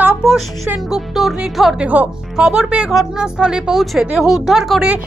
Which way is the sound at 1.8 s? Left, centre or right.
Right.